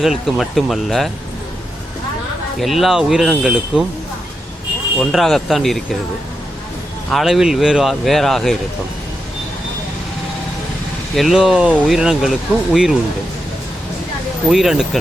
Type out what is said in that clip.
மனிதர்களுக்கு மட்டுமல்ல, எல்லா உயிரினங்களுக்கும் ஒன்றாகத்தான் இருக்கிறது. அளவில் வேறு வேறாக இருக்கும். எல்லா உயிரினங்களுக்கும் உயிர் உண்டு, உயிரணுக்கள்.